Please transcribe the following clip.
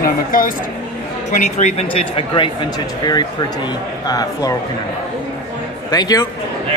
Sonoma Coast, 23 vintage, a great vintage, very pretty floral Pinot Noir. Thank you.